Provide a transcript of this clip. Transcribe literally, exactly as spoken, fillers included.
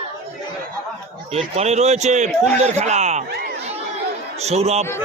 এরপরে রয়েছে ফুলদের খেলা, সৌরভ।